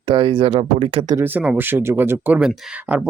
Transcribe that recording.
তাই যারা পরীক্ষার্থী রয়েছেন অবশ্যই যোগাযোগ করবেন। আর।